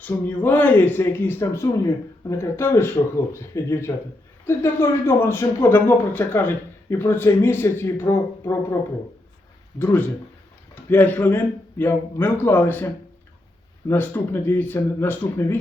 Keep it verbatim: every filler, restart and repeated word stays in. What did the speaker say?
Сумнівається, якісь там сумніви. Вона каже: "Та ви що, хлопці, дівчата, це давно відомо, Шимко давно про це каже, і про цей місяць, і про, про, про, про". Друзі, п'ять хвилин, я, ми вклалися. Наступне, дивіться, наступне відео.